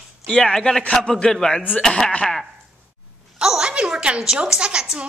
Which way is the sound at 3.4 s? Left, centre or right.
Centre.